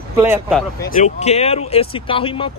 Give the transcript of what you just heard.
Completa. Eu quero esse carro imaculado.